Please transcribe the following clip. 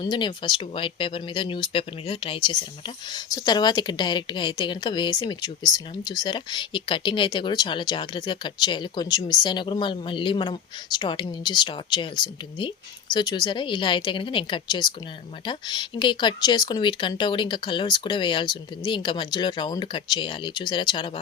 ముందు నేను first white paper మీద, న్యూస్ పేపర్ మీద ట్రై చేశాను అనమాట. సో తర్వాత ఇక్కడ డైరెక్ట్గా అయితే కనుక వేసి మీకు చూపిస్తున్నాను. చూసారా, ఈ కటింగ్ అయితే కూడా చాలా జాగ్రత్తగా కట్ చేయాలి. కొంచెం మిస్ అయినా కూడా మళ్ళీ మనం స్టార్టింగ్ నుంచి స్టార్ట్ చేయాల్సి ఉంటుంది. సో చూసారా, ఇలా అయితే కనుక నేను కట్ చేసుకున్నాను అనమాట. ఇంకా ఈ కట్ చేసుకుని వీటికంటా కూడా ఇంకా కలర్స్ కూడా వేయాల్సి ఉంటుంది. ఇంకా మధ్యలో రౌండ్ కట్ చేయాలి. చూసారా, చాలా బాగా.